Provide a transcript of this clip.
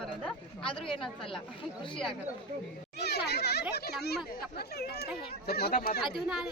ಬರೋದು ಆದ್ರೂ ಏನು ಅನ್ಸಲ್ಲ, ಖುಷಿ ಆಗುತ್ತೆ. ದೇಶ ಅಂತಂದ್ರೆ ನಮ್ಮ ಕಪ್ಪತಗುಡ್ಡ ಅಂತ ಹೇಳ್ಬೋದು. ಅದು ನಾನು.